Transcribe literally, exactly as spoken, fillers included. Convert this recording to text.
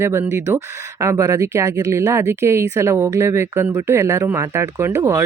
ಬಂದಿದ್ದು, ಬರೋದಕ್ಕೆ ಆಗಿರಲಿಲ್ಲ. ಅದಕ್ಕೆ ಈ ಸಲ ಹೋಗಲೇಬೇಕು ಅಂದ್ಬಿಟ್ಟು ಎಲ್ಲರೂ ಮಾತಾಡಿಕೊಂಡು.